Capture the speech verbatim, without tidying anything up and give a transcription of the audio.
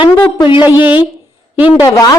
அன்பு பிள்ளையே, இந்த.